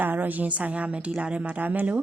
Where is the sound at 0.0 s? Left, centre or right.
Right.